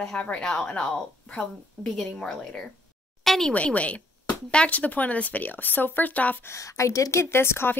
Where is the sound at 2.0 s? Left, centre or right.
Centre.